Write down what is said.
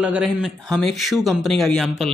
अगर हम एक शू कंपनी का एग्जांपल।